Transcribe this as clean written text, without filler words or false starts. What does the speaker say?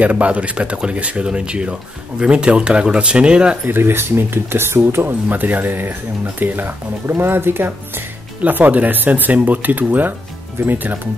Garbato rispetto a quelle che si vedono in giro. Ovviamente oltre alla colorazione nera, il rivestimento in tessuto, il materiale è una tela monocromatica, la fodera è senza imbottitura, ovviamente la